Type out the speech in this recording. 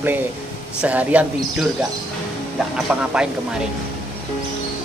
Seharian tidur, nggak ngapa-ngapain kemarin.